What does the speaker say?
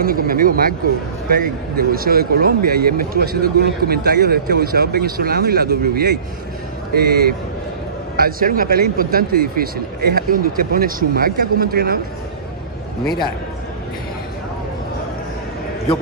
Con mi amigo Marco Pérez de Boxeo de Colombia, y él me estuvo haciendo algunos comentarios de este boxeador venezolano y la WBA. Al ser una pelea importante y difícil, ¿es ahí donde usted pone su marca como entrenador? Mira, yo